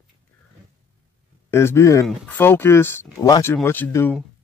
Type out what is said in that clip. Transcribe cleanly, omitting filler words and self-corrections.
Is being focused, watching what you do.